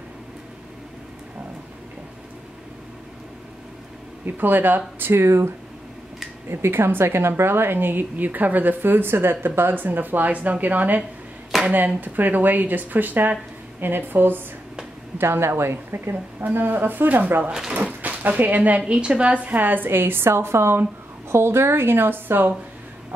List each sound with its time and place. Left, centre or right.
4.4 s a woman's voice: right
5.2 s speech: right
6.5 s a woman's voice: right
11.5 s clapping: centre
12.0 s a woman's voice: right
15.1 s a woman's voice: right
16.4 s a woman's voice: right
17.5 s speech: centre
18.0 s a sound: right
18.4 s a woman's voice: right